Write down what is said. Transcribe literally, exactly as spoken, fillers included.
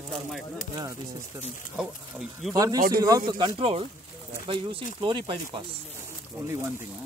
Termite, no? Yeah, this is termite. How, you For this you have to control by using chlorpyrifos. Only one thing.